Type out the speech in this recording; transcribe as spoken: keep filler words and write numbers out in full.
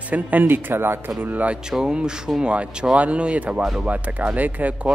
እንዲከላከሉላቸውም ሹሟቸዋል ነው የተባለው። በአጠቃላይ።